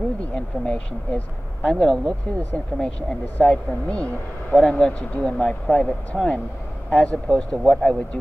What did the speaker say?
Through the information is, I'm going to look through this information and decide for me what I'm going to do in my private time, as opposed to what I would do.